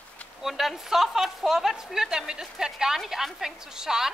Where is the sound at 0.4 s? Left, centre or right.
Centre.